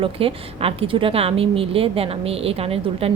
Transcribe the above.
উপলক্ষে, আর কিছু টাকা আমি মিলিয়ে দেন আমি এই কানের দুলটা।